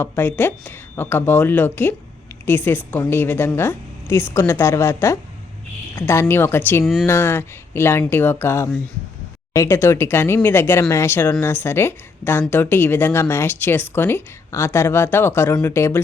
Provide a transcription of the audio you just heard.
పప్పు అయితే ఒక బౌల్లోకి తీసేసుకోండి. ఈ విధంగా తీసుకున్న తర్వాత దాన్ని ఒక చిన్న ఇలాంటి ఒక గరిటెతోటి కానీ మీ దగ్గర మ్యాషర్ ఉన్నా సరే దాంతో ఈ విధంగా మ్యాష్ చేసుకొని ఆ తర్వాత ఒక 2 టేబుల్